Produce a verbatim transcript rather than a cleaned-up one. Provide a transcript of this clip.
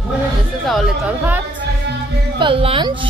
This is our little hut for lunch.